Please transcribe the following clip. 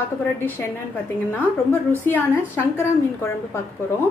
பார்க்க போகிற டிஷ் என்னன்னு பார்த்தீங்கன்னா ரொம்ப ருசியான சங்கரா மீன் குழம்பு பார்க்க போகிறோம்.